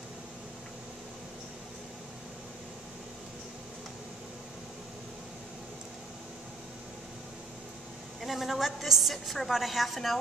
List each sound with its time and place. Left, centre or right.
8.2 s a woman's voice: centre